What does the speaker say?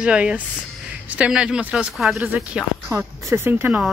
Joias. Deixa eu terminar de mostrar os quadros aqui, ó. Ó, 69.